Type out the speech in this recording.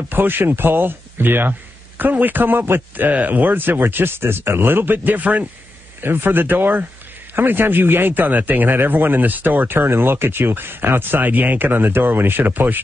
Push and pull. Yeah. Couldn't we come up with words that were just a little bit different for the door? How many times you yanked on that thing and had everyone in the store turn and look at you outside yanking on the door when you should have pushed?